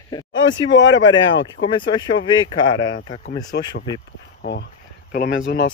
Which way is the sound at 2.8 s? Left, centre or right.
Left.